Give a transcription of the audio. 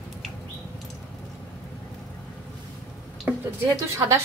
তো যেহেতু সাদা